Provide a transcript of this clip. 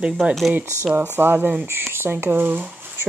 Big Bite Baits 5-inch Senko.